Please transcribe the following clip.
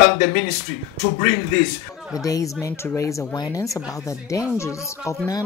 The ministry to bring this. The day is meant to raise awareness about the dangers of